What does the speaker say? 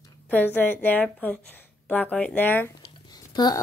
Put it right there, put black right there. Put